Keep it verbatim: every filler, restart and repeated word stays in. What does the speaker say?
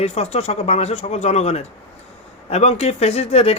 এই প্রশ্ন সকল বাংলাদেশের সকল জনগণের। এবং কি ফেসিস্টদের রেখে।